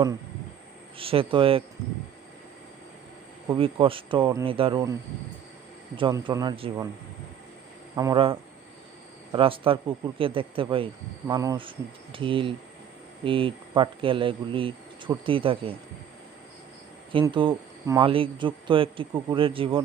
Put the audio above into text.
সে তো এক খুবই কষ্ট, নিদারুণ যন্ত্রণার জীবন। আমরা রাস্তার কুকুরকে দেখতে পাই, মানুষ ঢিল, ইট, পাটকেল এগুলি ছুটতেই থাকে, কিন্তু মালিকযুক্ত একটি কুকুরের জীবন।